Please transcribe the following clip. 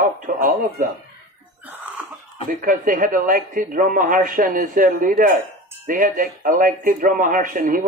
Talk to all of them. Because they had elected Romaharsana as their leader. They had elected Romaharsana. He